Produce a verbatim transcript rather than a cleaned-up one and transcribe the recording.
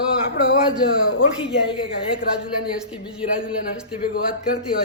આપણો અવાજ ઓળખી ગયા કે એક રાજુલાની હસ્તી બીજી રાજુલાની હસ્તી ભેગું વાત કરતી હોય.